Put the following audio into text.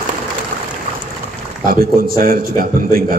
Tapi konser juga penting.